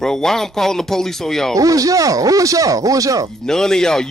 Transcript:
Bro, why I'm calling the police on y'all? Who is y'all? Who is y'all? Who is y'all? None of y'all.